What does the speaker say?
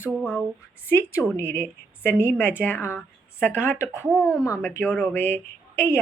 ဆိုးဝါးဆီးကြိုနေတဲ့ဇနီးမကျန်းအားစကားတခွန်းမှမပြောတော့ဘဲအိပ်